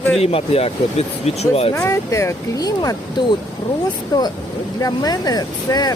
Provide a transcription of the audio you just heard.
Клімат як от Ви відчувається? знаєте, клімат тут просто для мене це.